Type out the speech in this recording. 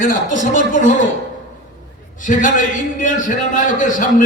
আত্মসমর্পণ হলো, সেখানে ইন্ডিয়ান সেনানায়কের সামনে।